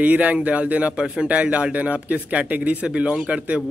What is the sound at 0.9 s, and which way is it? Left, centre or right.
Speech, centre.